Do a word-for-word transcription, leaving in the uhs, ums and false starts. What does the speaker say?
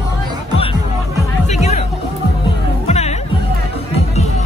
Saya kira. Mana ya?